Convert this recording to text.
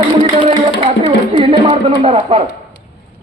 ಮುಗಿತಂದ್ರೆ ಇವತ್ತು ರಾತ್ರಿ ವಸ್ತಿ ಇಲ್ಲೇ ಮಾಡ್ತಾನಂದಾರ ಅಪ್ಪಾರ.